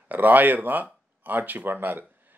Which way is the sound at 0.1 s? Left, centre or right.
Right.